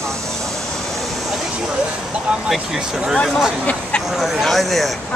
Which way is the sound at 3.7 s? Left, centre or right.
Left.